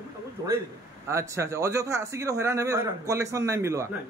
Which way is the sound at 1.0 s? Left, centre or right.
Centre.